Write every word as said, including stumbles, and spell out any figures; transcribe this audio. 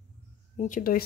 vinte e dois.